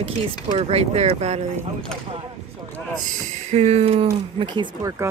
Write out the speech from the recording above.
McKeesport right there battling. Two McKeesport.